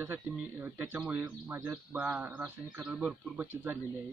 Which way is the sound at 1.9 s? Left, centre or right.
Centre.